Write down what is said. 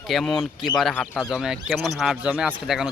কেমন কি বারে হাটটা জমে, কেমন হাট জমে আজকে দেখানোর।